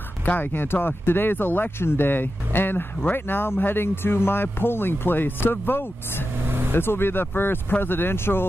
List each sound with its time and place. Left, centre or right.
0.2 s speech: left
6.4 s vehicle: right
6.7 s speech: left